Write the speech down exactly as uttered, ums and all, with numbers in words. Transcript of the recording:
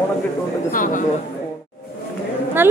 നല്ല.